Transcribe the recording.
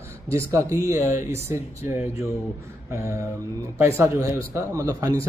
जिसका कि इससे जो पैसा जो है उसका मतलब फाइनेंशियल।